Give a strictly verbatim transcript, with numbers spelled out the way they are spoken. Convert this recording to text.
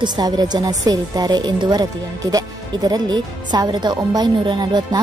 ಸಾವಿರ ಜನ ಸೇರಿದ್ದಾರೆ ಎಂದು ವರದಿಯಾಗಿದೆ. ಇದರಲ್ಲಿ ಸಾವಿರದ ಒಂಬೈನೂರ ನಲವತ್ನಾಲ್ಕು.